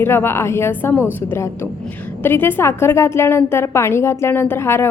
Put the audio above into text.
रवा आहे असा मौसूद राहतो. तर इथे साखर घातल्यानंतर, पाणी घातल्यानंतर हा रवा.